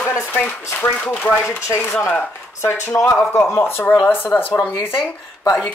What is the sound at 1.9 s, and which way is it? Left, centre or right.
Speech, left.